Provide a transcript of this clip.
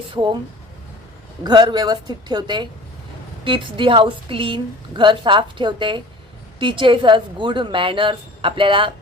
Home, घर व्यवस्थित ठेवते. Keeps the house clean, घर साफ ठेवते. Teaches us good manners, आपल्याला.